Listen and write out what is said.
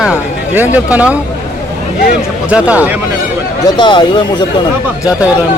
ఏం చెప్తాను జత? జత 23 చెప్తున్నాను. జత 23.